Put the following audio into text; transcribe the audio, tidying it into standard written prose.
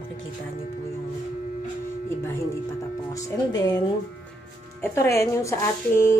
Makikita niyo po yung iba hindi pa tapos. And then, ito rin yung sa ating